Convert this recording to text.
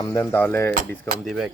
দেন তাহলে ডিসকাউন্ট দিবে।